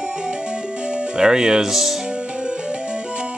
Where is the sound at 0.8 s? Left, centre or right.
Right.